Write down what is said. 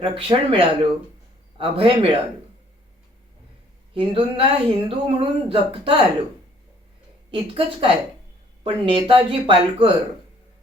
रक्षण मिळालं, अभय मिळालं. हिंदूंना हिंदू म्हणून जगता आलं. इतकंच काय, पण नेताजी पालकर.